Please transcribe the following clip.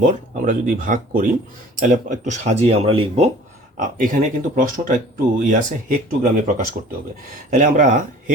আমরা যদি ভাগ করি তাহলে একটু সাজিয়ে আমরা লিখব। এখানে কিন্তু প্রশ্নটা একটু আছে, হেক্টোগ্রামে প্রকাশ করতে হবে। তাহলে আমরা